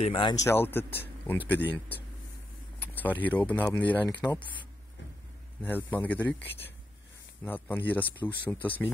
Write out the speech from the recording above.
Einschaltet und bedient. Und zwar hier oben haben wir einen Knopf, den hält man gedrückt, dann hat man hier das Plus und das Minus.